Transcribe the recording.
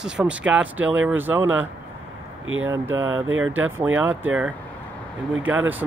This is from Scottsdale, Arizona, and they are definitely out there. And we got us a